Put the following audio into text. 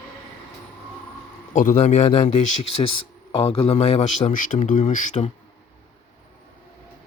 Odadan bir yerden değişik ses algılamaya başlamıştım, duymuştum.